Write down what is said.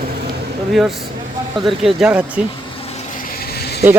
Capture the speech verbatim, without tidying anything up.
তো ভিউয়ার্স, আপনাদেরকে দেখাচ্ছি এই।